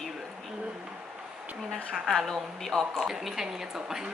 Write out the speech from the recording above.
เลย นี่นะคะ อ่ะลง Dior ก่อน มีใครมีกระจกไหม